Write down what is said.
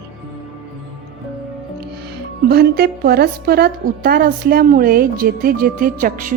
भंते, परस्परात उतार असल्यामुळे जेथे जेथे चक्षु.